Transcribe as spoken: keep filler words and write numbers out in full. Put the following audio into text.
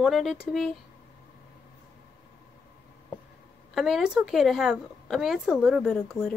Wanted it to be. I mean, it's okay to have, I mean, it's a little bit of glitter.